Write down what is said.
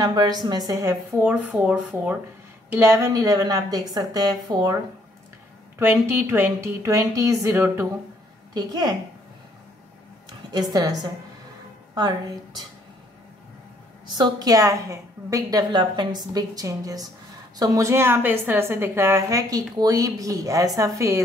Numbers में से है 4 4 4, 11 11 आप देख सकते हैं, 4 20 20 20 02, ठीक है, इस तरह से। ऑलराइट, सो क्या है? Big developments, big changes. So मुझे यहाँ पे इस तरह से दिख रहा है कि कोई भी ऐसा फेज।